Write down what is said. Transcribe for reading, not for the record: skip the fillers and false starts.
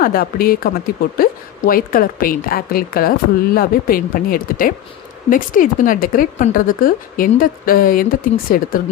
அதை அப்படியே கமத்தி போட்டு white colour paint, acrylic colour ஃபுல்லாகவே பெயிண்ட் பண்ணி எடுத்துட்டேன். நெக்ஸ்ட்டு இதுக்கு நான் டெக்கரேட் பண்ணுறதுக்கு எந்த திங்ஸ்.